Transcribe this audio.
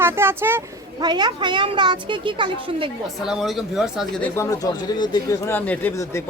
সাথে আছে ভাইয়া। ভাইয়া, আমরা আজকে কি কালেকশন দেখবো? আসসালামু আলাইকুম ভিউয়ার্স, আজকে দেখবো আমরা জর্জেটের ভিতর দেখবো এখন আর নেটের ভিতর দেখবো।